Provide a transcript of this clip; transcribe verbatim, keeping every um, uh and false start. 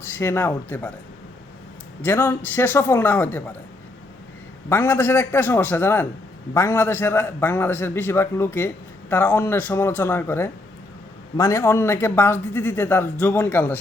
সে না উঠতে পারে, যেন সে সফল না হতে পারে। বাংলাদেশের একটা সমস্যা জানেন, বাংলাদেশের বাংলাদেশের বেশিরভাগ লোকে তারা অন্যের সমালোচনা করে, মানে অন্যকে বাস দিতে দিতে তার যৌবনকালটা।